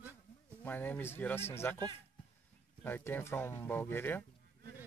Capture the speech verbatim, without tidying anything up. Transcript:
My name is Gerasim Zakov. I came from Bulgaria.